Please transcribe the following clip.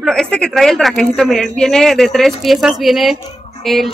Este que trae el trajecito, miren, viene de tres piezas, viene el